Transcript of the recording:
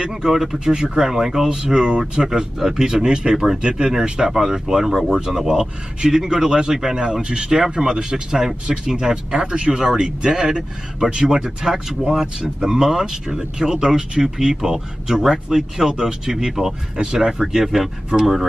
Didn't go to Patricia Krenwinkels, who took a piece of newspaper and dipped it in her stepfather's blood and wrote words on the wall. She didn't go to Leslie Van Houten, who stabbed her mother 16 times after she was already dead, but she went to Tex Watson, the monster that killed those two people, directly killed those two people, and said, I forgive him for murdering.